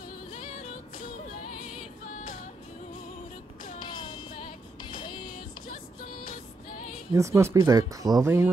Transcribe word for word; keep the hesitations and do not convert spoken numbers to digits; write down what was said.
This must be the clothing